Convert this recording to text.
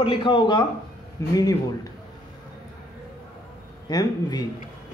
लिखा होगा mini volt, MV।